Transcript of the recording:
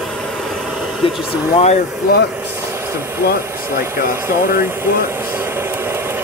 Get you some wire flux, some flux, like soldering flux.